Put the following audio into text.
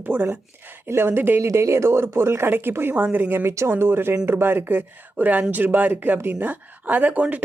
போடலாம். இல்லை வந்து டெய்லி டெய்லி ஏதோ ஒரு பொருள் கடைக்கு போய் வாங்குறீங்க, மிச்சம் வந்து ஒரு 2 ரூபா இருக்குது, ஒரு 5 ரூபா இருக்குது அப்படின்னா அதை கொண்டுட்டு.